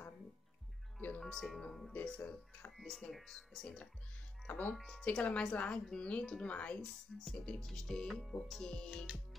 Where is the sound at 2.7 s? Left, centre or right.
Centre.